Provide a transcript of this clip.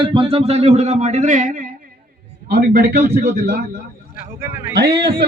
ಪಂಚಮಸಾಲಿ ಹುಡುಗ ಮಾಡಿದ್ರೆ ಅವನಿಗೆ ಮೆಡಿಕಲ್ ಸಿಗೋದಿಲ್ಲ. IAS.